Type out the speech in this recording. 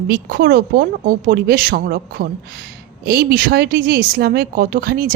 বৃক্ষরোপণ ও পরিবেশ সংরক্ষণ, এই বিষয়টি যে ইসলামে কতখানি।